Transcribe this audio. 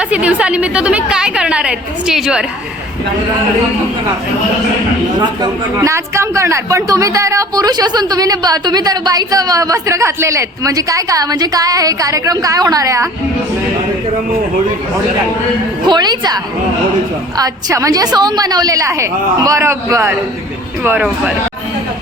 आदिवासी दिवसानिमित्त तुम्ही काय करणार आहेत स्टेजवर? नाचकाम करणार. पण तुम्ही तर पुरुष असून तुम्ही तर बाईचं वस्त्र घातलेले आहेत. म्हणजे काय आहे कार्यक्रम, काय होणार आहे हा? कार्यक्रम होळी. होळीचा. होळीचा. अच्छा, म्हणजे सोंग बनवलेलं आहे. बरोबर.